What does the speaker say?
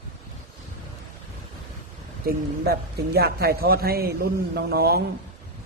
จึงอยากถ่ายทอดให้รุ่นน้องๆ